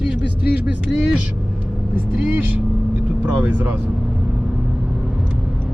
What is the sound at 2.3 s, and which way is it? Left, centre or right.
Speech, right.